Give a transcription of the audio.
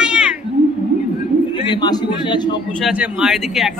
এদিকে মাসি বসে আছে, সব বসে আছে, মা এদিকে।